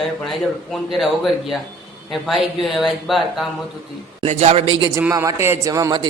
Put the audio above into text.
પણ આજે આપણે ફોન કર્યા વગર ગયા. એ ભાઈ ગયો હવે આજ બહાર કામ હતું તી. અને જે આપણે બે ગયા જમવા માટે, જમવા માટે.